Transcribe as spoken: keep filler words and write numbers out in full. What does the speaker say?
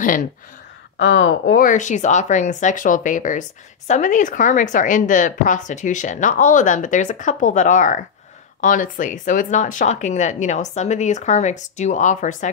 Oh, or she's offering sexual favors. Some of these karmics are into prostitution. Not all of them, but there's a couple that are, honestly. So it's not shocking that, you know, some of these karmics do offer